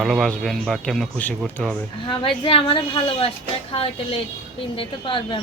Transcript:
ভালোবাসবেন বা কেমন খুশি করতে হবে? হ্যাঁ ভাই, যে আমারে ভালোবাসবে, খাওয়াইতে লেট পিন্দাইতে পারবে।